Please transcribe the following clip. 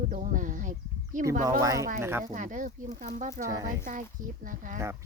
ดงหนาให้พิมพ์ พิมพ์รอไว้ ว่ารอไว้ นะครับผม เด้อค่ะเด้อพิมพ์คำว่ารอ ใช่ ไว้ใต้คลิปนะคะ ครับ